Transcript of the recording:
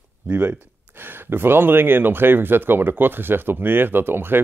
Wie weet. De veranderingen in de omgevingswet komen er kort gezegd op neer dat de